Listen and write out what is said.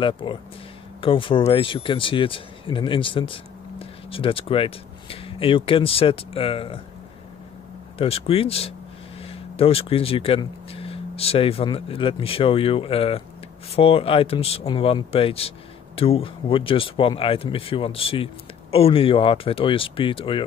Lap or going for a race, you can see it in an instant. So that's great. And you can set those screens. Those screens you can save on, let me show you, 4 items on one page to just one item if you want to see only your heart rate or your speed or your